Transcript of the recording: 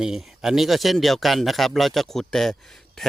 นี่อันนี้ก็เช่นเดียวกันนะครับ เราจะขุดแต่แถ